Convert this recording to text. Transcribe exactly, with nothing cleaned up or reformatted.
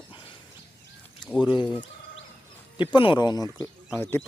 ஒரு டிப்பன் உரம் ஒன்று இருக்குது. அந்த டிப்பன்.